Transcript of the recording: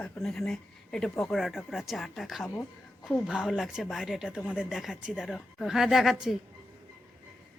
এখন এখানে একটু পকোড়া টকোড়া চাটা খাবো, খুব ভালো লাগছে। বাইরেটা তোমাদের দেখাচ্ছি, দাঁড়াও। হ্যাঁ দেখাচ্ছি।